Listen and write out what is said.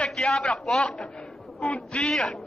Que abra a porta. Um dia.